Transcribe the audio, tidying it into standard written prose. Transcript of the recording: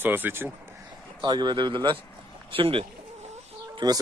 Sonrası için takip edebilirler. Şimdi.